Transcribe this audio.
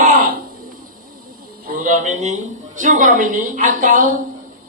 Sivagamini. Sivagamini. Akal.